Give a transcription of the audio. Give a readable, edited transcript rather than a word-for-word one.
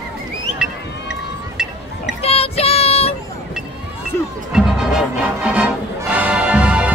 Go, Joe! Super.